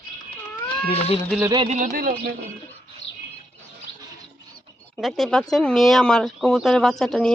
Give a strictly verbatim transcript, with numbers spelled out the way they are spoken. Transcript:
দিল দিল দিল রে, দিল দিল। দেখতেই পাচ্ছেন মেয়ে আমার কবুতরের বাচ্চাটা নিয়ে।